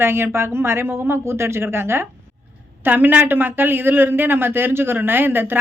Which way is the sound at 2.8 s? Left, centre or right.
Right.